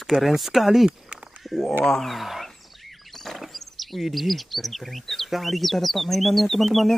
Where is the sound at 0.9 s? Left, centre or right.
Right.